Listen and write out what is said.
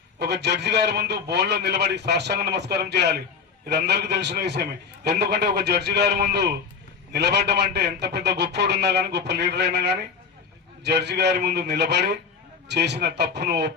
ఒక జడ్జి గారి ముందు బోన్లో నిలబడి సాష్టాంగ నమస్కారం చేయాలి. ఇది అందరికీ తెలిసిన విషయమే. ఎందుకంటే ఒక జడ్జి గారి ముందు నిలబడడం అంటే ఎంత పెద్ద గొప్పోడు ఉన్నా కానీ, గొప్ప లీడర్ అయినా కానీ, జడ్జి గారి ముందు నిలబడి చేసిన తప్పును.